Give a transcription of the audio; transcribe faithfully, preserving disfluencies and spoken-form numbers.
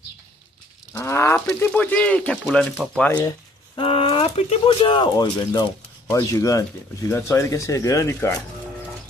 Ah, Pitbull, quer pular em papai, é? Ah, Pitbull. Olha o grandão, olha o gigante. O gigante só ele quer ser grande, cara.